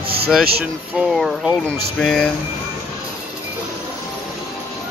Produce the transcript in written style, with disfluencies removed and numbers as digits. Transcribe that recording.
Session 4, Hold'em spin.